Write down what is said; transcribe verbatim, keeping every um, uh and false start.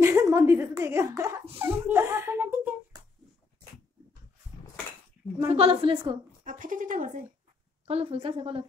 मन्दिर जस्तो देख्यो। कलरफुल यसको। फटाफट गर्छ। कलरफुल कहाँ छ कलर?